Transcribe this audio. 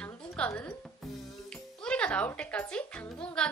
당분간은 뿌리가 나올 때까지 당분간.